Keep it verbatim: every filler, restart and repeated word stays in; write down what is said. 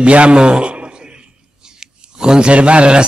Dobbiamo conservare la